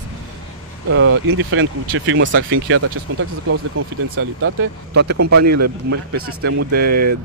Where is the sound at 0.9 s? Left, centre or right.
Right.